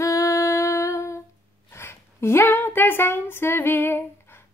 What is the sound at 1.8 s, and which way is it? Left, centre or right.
Speech, left.